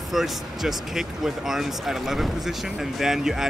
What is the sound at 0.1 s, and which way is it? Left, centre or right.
Speech, centre.